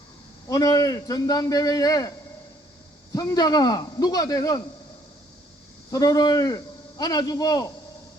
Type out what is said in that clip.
오늘 전당대회에 승자가 누가 되든 서로를 안아주고.